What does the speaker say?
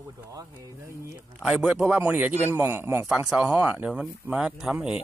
ไอ้เบิด เพราะว่าหม่องนี้เดี๋ยวจะเป็นหม่องฝังเสาเฮาอะ เดี๋ยวมันมาทำไอ้